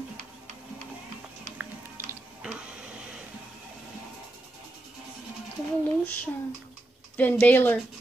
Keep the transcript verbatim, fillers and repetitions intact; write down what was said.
Evolution. Finn Balor.